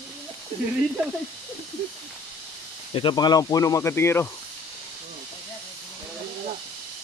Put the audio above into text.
Ito ang pangalawang puno mga katingero.